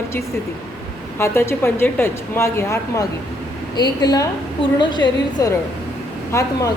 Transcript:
ची स्थिती. हाताचे पंजे टच, मागे, हात मागे. एकला पूर्ण शरीर सरळ, हात मागे.